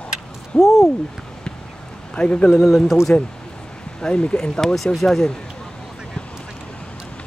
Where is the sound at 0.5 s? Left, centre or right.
Centre.